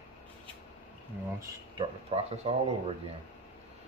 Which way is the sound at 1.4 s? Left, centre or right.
Right.